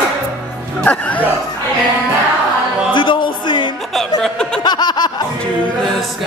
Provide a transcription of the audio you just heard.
Do the whole scene. To the sky.